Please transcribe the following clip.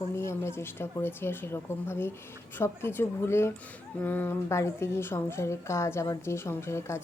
আমরা চেষ্টা করেছি। আর সেরকমভাবেই সব কিছু ভুলে বাড়িতে গিয়ে সংসারের কাজ, আবার যে সংসারের কাজ।